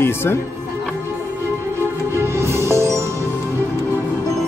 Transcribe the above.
Isen.